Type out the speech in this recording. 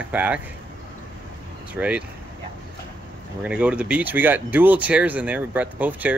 Backpack. That's right. Yeah. And we're gonna go to the beach. We got dual chairs in there. We brought both chairs.